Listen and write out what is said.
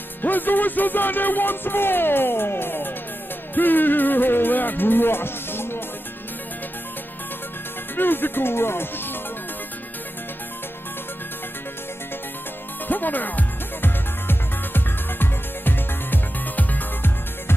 Where's the whistles out there once more? Feel that rush. Musical rush. Come on now.